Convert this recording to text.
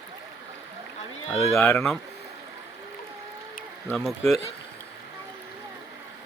അത് കാരണം നമുക്ക്.